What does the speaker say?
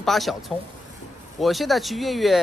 拔小葱。我现在去月月。